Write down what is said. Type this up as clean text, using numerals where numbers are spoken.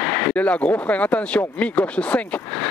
Il est là, gros frein, attention, mi-gauche 5.